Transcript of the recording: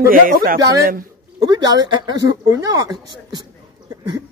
Obi dware nso onya.